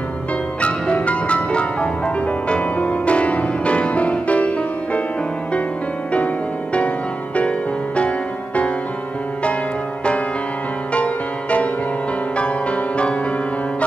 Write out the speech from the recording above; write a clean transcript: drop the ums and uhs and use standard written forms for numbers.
(no speech)